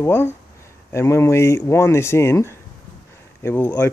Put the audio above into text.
And when we wind this in, it will open.